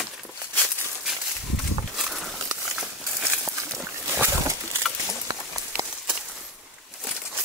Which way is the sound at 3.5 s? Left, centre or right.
Right.